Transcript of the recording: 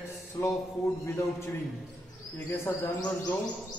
Swallow food without chewing, एक ऐसा जानवर जो